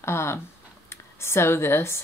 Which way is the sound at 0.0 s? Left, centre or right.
Left.